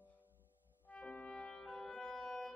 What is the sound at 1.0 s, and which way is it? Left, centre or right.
Music, centre.